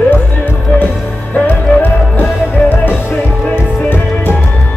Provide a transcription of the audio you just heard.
SUV, crank it up, hanging AC/DC.